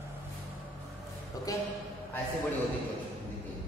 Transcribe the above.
Okay, ऐसे बड़ी होती है चोंच। देखिए।